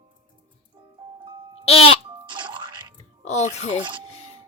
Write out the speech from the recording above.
แอะโอเค